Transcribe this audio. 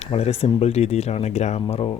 വളരെ സിമ്പിൾ രീതിയിലാണ്, ഗ്രാമറോ.